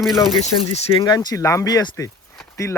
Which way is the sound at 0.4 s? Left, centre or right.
Centre.